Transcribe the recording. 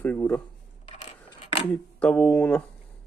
Figura. Kihitte volna.